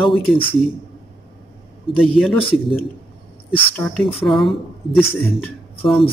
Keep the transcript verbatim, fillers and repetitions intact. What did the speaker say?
Now we can see the yellow signal is starting from this end, from